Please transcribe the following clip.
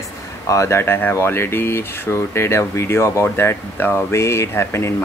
That I have already shooted a video about that, the way it happened in